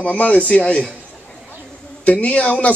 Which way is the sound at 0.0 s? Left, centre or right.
Left.